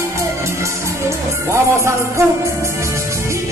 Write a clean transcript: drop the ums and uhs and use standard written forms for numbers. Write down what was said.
Vamos al club.